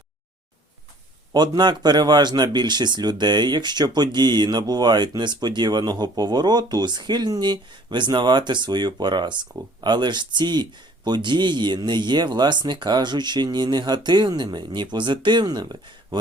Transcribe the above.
Однак переважна більшість людей, якщо події набувають несподіваного повороту, схильні визнавати свою поразку. Але ж ці події не є, власне кажучи, ні негативними, ні позитивними.